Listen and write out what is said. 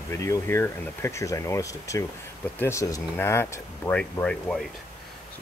Video here and the pictures, I noticed it too, but this is not bright, bright white.